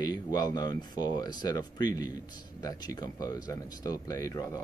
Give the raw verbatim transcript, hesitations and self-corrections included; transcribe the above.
Well known for a set of preludes that she composed, and it's still played rather.